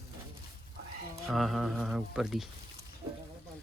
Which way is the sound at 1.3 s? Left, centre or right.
Centre.